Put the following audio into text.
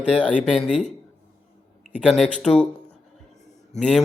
అయితే అయిపోయింది. ఇక నెక్స్ట్ మేము.